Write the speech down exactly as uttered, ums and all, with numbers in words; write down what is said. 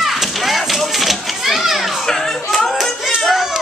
Last, oh, stop, stop, stop, stop.